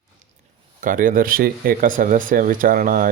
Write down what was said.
ಕಾರ್ಯದರ್ಶಿ ಏಕಸದಸ್ಯ ವಿಚಾರಣಾ.